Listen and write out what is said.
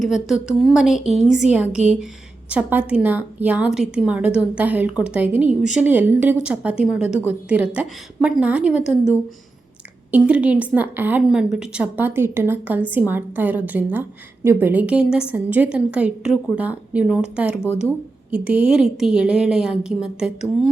ಇವತ್ತು ತುಂಬಾ ಈಸಿಯಾಗಿ ಚಪಾತಿನ ಯಾವ ರೀತಿ ಮಾಡೋದು ಅಂತ ಹೇಳ್ಕೊಡ್ತಾ ಇದ್ದೀನಿ. ಯೂಶ್ವಲಿ ಎಲ್ರಿಗೂ ಚಪಾತಿ ಮಾಡೋದು ಗೊತ್ತಿರುತ್ತೆ, ಬಟ್ ನಾನಿವತ್ತೊಂದು ಇಂಗ್ರೀಡಿಯೆಂಟ್ಸ್ನ ಆ್ಯಡ್ ಮಾಡಿಬಿಟ್ಟು ಚಪಾತಿ ಹಿಟ್ಟನ್ನು ಕಲಸಿ ಮಾಡ್ತಾ ಇರೋದ್ರಿಂದ ನೀವು ಬೆಳಗ್ಗೆಯಿಂದ ಸಂಜೆ ತನಕ ಇಟ್ಟರೂ ಕೂಡ ನೀವು ನೋಡ್ತಾ ಇರ್ಬೋದು, ಇದೇ ರೀತಿ ಎಳೆ ಎಳೆಯಾಗಿ ಮತ್ತು ತುಂಬ.